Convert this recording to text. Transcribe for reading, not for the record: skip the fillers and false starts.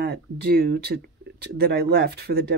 do that I left for the